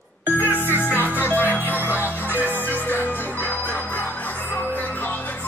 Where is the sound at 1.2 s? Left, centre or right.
Left.